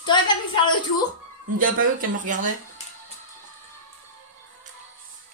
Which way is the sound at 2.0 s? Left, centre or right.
Right.